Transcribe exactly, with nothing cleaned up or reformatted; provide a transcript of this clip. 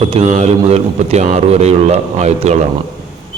മുപ്പത്തിനാല് മുതൽ മുപ്പത്തി ആറ് വരെയുള്ള ആയത്തുകളാണ്.